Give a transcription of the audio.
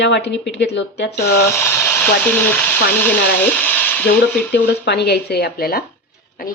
ज्या वाटीने पीठ घेतलं त्याच वाटीने मी पाणी घेणार आहे. जेवढं पीठ तेवढंच पाणी घ्यायचं आहे आपल्याला. आणि